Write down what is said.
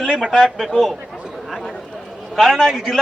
ಮಠ ಹಾಕಬೇಕು. ಕಾರಣ ಈ ಜಿಲ್ಲಾ.